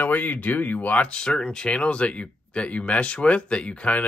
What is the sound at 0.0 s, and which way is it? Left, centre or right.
Speech, left.